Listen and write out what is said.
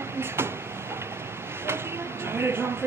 Do you want me to drum for